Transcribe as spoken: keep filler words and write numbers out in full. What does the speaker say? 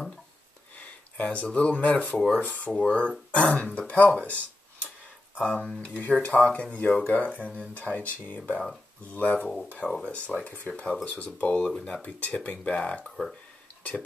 As a little metaphor for the pelvis. Um, you hear talk in yoga and in Tai Chi about level pelvis, like if your pelvis was a bowl, it would not be tipping back or tipping.